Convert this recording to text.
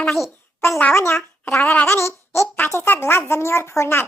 नाही, पण लावण्या रागारागाने एक काचेचा ग्लास जमिनीवर फोडणार.